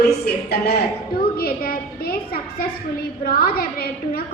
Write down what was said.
சேர்த்தனர். Together, they successfully brought the bread to the